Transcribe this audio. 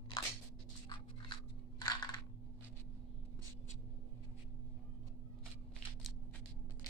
(no speech)